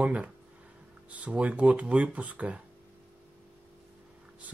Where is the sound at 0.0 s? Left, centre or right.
Centre.